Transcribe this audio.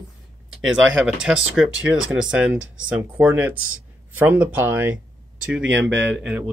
Is I have a test script here that's going to send some coordinates from the Pi to the mbed, and it will